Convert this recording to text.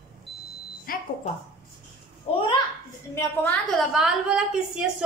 Ecco qua. Ora mi raccomando la valvola che sia